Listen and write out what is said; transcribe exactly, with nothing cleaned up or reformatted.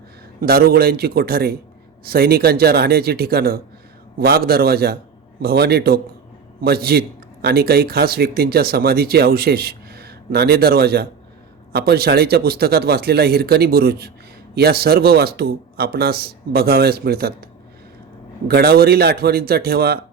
दारुगोळ्यांची कोठारे, सैनिकांच्या राहण्याची ठिकाणं, वाघ दरवाजा, भवानी टोक, मस्जिद आणि काही खास व्यक्तींच्या समाधीचे अवशेष, नाणे दरवाजा, आपण शाळेच्या पुस्तकात वाचलेला हिरकणी बुरुज या सर्व वास्तू आपणास बघावयास मिळतात. गडावरील आठवणींचा ठेवा.